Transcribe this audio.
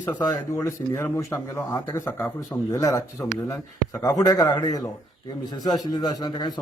आसा, येदो व्हडलो सिनियर मोस्ट आमगेलो. हांव ताका सकाळ फुडें समजयलें, रातचें समजयलें, सकाळ फुडें घरा कडेन येयलो. तेगे मिसेस आशिल्ली जाय आशिल्ल्यान ताका.